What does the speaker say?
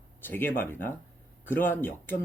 재개발이나 그러한 여건.